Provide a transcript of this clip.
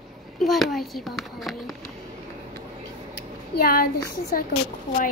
Why do I keep on falling? Yeah, this is like a quiet.